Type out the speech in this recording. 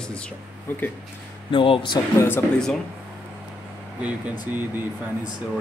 System. Okay, now supply is on. Okay, you can see the fan is.